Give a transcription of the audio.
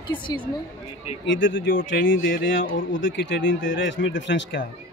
किस चीज़ में? इधर जो ट्रेनिंग दे रहे हैं और उधर की ट्रेनिंग दे रहे हैं, इसमें डिफरेंस क्या है?